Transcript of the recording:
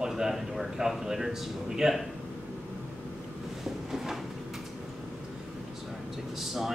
Plug that into our calculator and see what we get. So I'm going to take the sine.